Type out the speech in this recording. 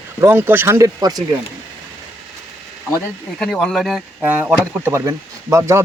রং কস 100% guarantee. আমাদের এখানে অনলাইনে অর্ডার করতে পারবেন বা যারা।